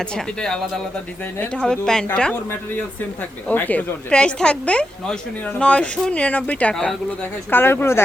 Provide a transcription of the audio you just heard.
প্রতিটাই আলাদা আলাদা ডিজাইনের, এটা হবে প্যান্টটা। কাপড় ম্যাটেরিয়াল সেম থাকবে। ওকে, প্রাইস থাকবে 999 টাকা। কালারগুলো দেখাই। কালারগুলো।